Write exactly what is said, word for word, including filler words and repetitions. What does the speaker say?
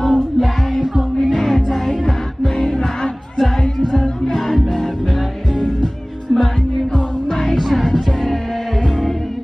และยังคงไม่แน่ใจรักไม่รักใจที่เธอต้องการแบบไหน มันยังคงไม่ชัดเจน